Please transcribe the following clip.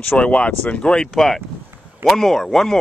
Troy Watson, great putt. One more, one more.